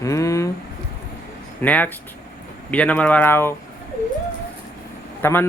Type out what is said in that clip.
Next, બીજા number વાળા આવો. તમારું.